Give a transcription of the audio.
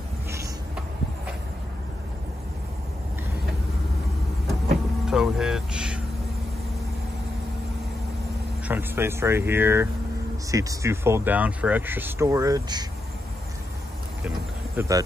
Tow hitch, trunk space right here. Seats do fold down for extra storage. You can hit that.